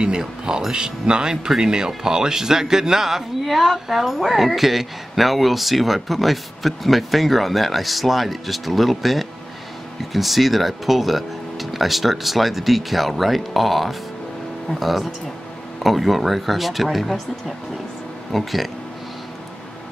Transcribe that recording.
Nail polish. 9 pretty nail polish. Is that good enough? Yeah, that'll work. Okay, now we'll see if I put my finger on that and I slide it just a little bit. You can see that I start to slide the decal right off. Right across the tip. Oh, you want right across the tip, right across the tip, please. Okay.